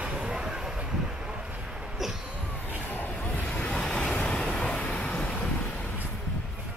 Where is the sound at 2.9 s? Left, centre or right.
Left.